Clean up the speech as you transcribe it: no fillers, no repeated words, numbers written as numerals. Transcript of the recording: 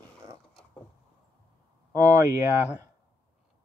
Oh yeah.